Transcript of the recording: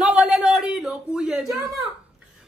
Náwó lé lórí ló kú yé mi.